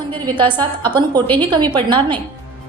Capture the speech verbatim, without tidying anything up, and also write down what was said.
मंदिर विकासात आपण कोठेही कमी पडणार नाही.